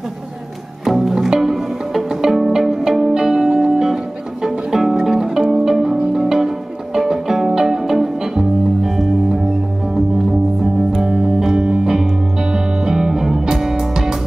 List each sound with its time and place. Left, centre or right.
0.8 s music: centre
1.1 s pizzicato: centre
3.5 s music: centre
5.5 s pizzicato: centre
6.2 s music: centre
10.6 s music: centre